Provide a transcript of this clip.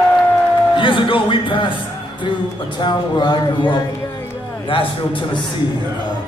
Years ago, we passed through a town where I grew up, Nashville, Tennessee.